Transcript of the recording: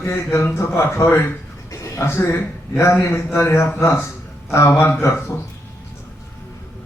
ग्रंथ पाठवावेत असे या निमित्ताने आपणास आवाहन करतो.